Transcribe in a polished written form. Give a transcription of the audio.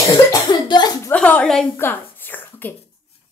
Don't follow you guys. Okay.